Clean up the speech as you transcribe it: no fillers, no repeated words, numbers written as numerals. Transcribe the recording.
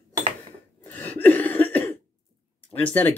Instead of